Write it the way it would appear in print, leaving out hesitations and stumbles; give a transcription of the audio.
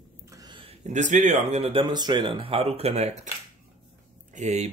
In this video, I'm going to demonstrate on how to connect a